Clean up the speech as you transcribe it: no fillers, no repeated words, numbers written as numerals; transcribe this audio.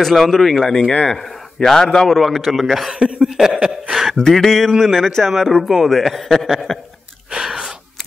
வந்துருவீங்களா நீங்க? யார் தான் வருவாங்க சொல்லுங்க? திடீர்னு நினைச்ச மாதிரி இருக்கும் அது.